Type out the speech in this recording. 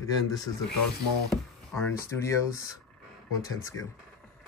Again, this is the Darth Maul Iron Studios 1/10 scale.